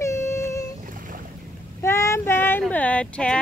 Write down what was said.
Bambang Badai.